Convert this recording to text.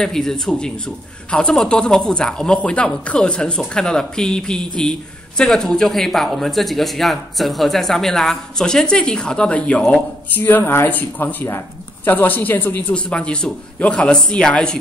皮质促进素。好，这么多这么复杂，我们回到我们课程所看到的 PPT 这个图，就可以把我们这几个选项整合在上面啦。首先这题考到的有 GnRH 框起来，叫做性腺促进素释放激素，有考了 CRH。